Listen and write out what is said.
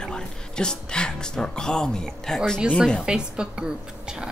About it. Just text or call me. Text, Or use email. Like Facebook group chat.